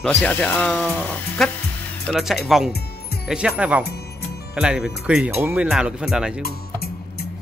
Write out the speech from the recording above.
Nó sẽ cắt, tức là chạy vòng cái check cái vòng. Cái này thì phải cực kỳ hiểu mới làm được cái phần này chứ.